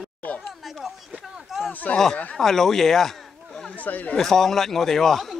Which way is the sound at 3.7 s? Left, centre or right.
Left.